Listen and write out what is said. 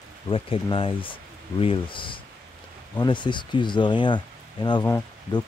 recognize reals. On ne s'excuse de rien et n'avons de